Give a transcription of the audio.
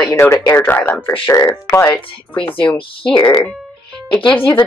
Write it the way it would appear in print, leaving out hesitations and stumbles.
Let you know to air dry them for sure. But if we zoom here, it gives you the